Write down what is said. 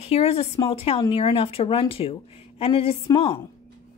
Here is a small town near enough to run to, and it is small.